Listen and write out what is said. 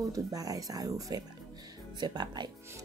tout bagay sa yo fè papay.